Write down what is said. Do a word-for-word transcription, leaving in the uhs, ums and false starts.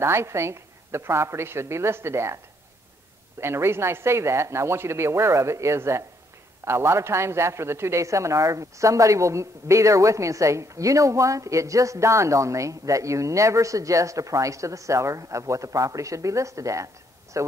I think the property should be listed at. And the reason I say that, and I want you to be aware of it, is that a lot of times after the two-day seminar, somebody will be there with me and say, you know what? It just dawned on me that you never suggest a price to the seller of what the property should be listed at. So